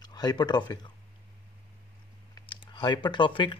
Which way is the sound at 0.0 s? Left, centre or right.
Centre.